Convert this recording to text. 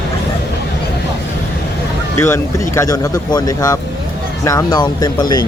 เดือนพฤศจิกายนครับทุกคนนะครับ น้ำนองเต็มตลิ่ง